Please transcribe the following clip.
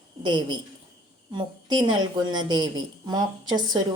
ദേവി, മുക്തി നൽകുന്ന ദേവി, മോക്ഷസ്വരൂപ.